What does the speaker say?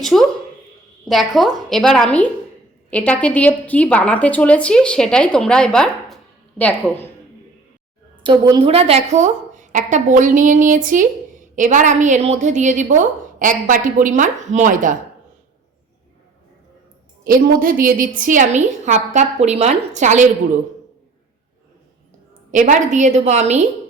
কিছু দেখো, এবার আমি এটাকে দিয়ে কি বানাতে চলেছি সেটাই তোমরা এবার দেখো। তো বন্ধুরা দেখো, একটা বোল নিয়ে নিয়েছি। এবার আমি এর মধ্যে দিয়ে দিব এক বাটি পরিমাণ ময়দা। এর মধ্যে দিয়ে দিচ্ছি আমি হাফ কাপ পরিমাণ চালের গুঁড়ো। এবার দিয়ে দেবো আমি